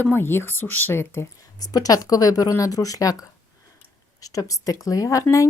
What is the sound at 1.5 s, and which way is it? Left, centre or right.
Speech, left.